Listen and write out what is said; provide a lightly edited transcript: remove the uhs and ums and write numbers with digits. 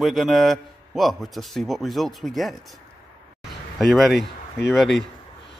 We're gonna, well, we'll just see what results we get. Are you ready? Are you ready?